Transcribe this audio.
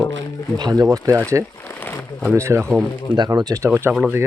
ভাঁজ অবস্থায় আছে, আমি সেরকম দেখানোর চেষ্টা করছি আপনাদেরকে।